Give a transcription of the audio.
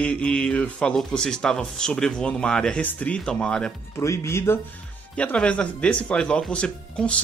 E falou que você estava sobrevoando uma área restrita, uma área proibida. E através desse flight log você